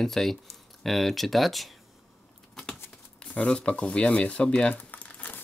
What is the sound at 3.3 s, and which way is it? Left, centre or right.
Speech, left.